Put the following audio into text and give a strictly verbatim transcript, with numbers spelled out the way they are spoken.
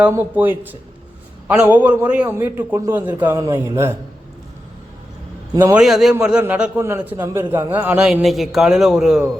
போயிடுச்சு. ஆனால் ஒவ்வொரு முறையும் மீட்டு கொண்டு வந்திருக்காங்கன்னு வைங்களேன். இந்த முறை அதே மாதிரி தான் நடக்கும்னு நினச்சி நம்பியிருக்காங்க. ஆனால் இன்றைக்கி காலையில் ஒரு